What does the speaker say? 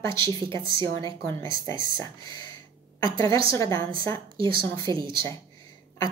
Pacificazione con me stessa. Attraverso la danza io sono felice.